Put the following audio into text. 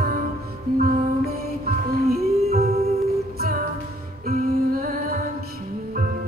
Know me, and you don't even care.